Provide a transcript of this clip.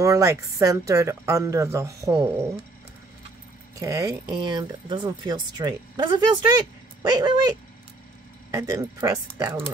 More like centered under the hole. Okay, and it doesn't feel straight. Doesn't feel straight. Wait, wait, wait. I didn't press down.